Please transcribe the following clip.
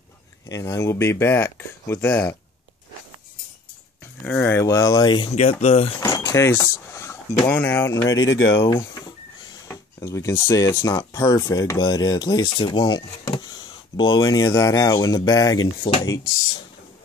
And I will be back with that. Alright, well, I get the case blown out and ready to go. As we can see, it's not perfect, but at least it won't blow any of that out when the bag inflates.